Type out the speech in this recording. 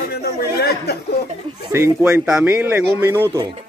50.000 en un minuto.